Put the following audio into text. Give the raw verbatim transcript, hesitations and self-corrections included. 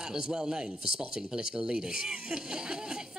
Is well known for spotting political leaders.